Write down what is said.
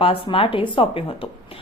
તપાસ માટે સોંપ્યો હતો.